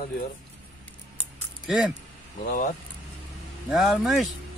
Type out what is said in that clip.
Diyor. Kim? Kravat. Ne almış?